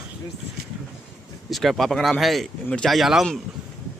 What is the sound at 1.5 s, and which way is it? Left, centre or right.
Speech, centre.